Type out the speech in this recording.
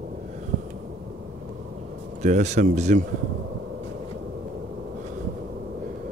Deyəsən bizim.